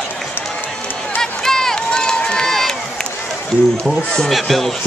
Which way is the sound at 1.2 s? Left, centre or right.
Centre.